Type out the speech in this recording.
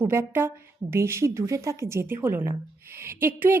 খুব একটা বেশি দূরে তাকে যেতে হলো না। একটু।